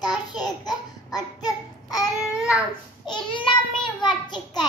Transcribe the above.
தோசைக்கு அது எல்லாம் எல்லாமே வச்சுக்க.